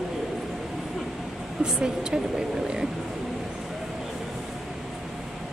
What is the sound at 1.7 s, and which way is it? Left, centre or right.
Speech, centre.